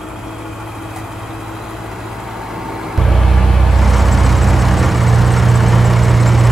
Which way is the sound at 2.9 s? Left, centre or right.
Centre.